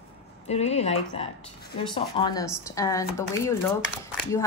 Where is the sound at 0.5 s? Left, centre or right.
Centre.